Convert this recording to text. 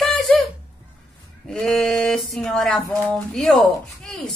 Ê, senhora Avon, viu? Que isso?